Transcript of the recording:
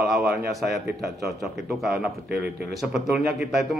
Awalnya saya tidak cocok itu karena bertele-tele. Sebetulnya kita itu